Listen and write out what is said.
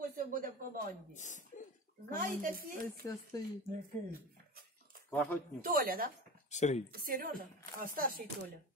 Ось буде в команді. Знаєте всі? Ось все стоїть. Який? Плахотнюк. Толя, да? Сергій. Сережа? А, старший Толя.